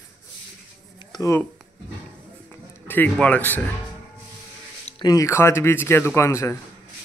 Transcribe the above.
तो ठीक बालक सै। इनकी खाद बीज की दुकान सै।